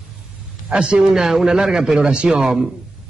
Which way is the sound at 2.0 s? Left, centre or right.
Right.